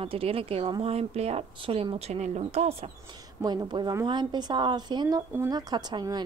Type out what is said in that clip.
Materiales que vamos a emplear solemos tenerlo en casa. Bueno, pues vamos a empezar haciendo unas castañuelas.